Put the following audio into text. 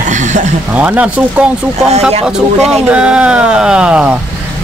อ๋อ นั่นสู้กล้อง สู้กล้องครับ เอาสู้กล้อง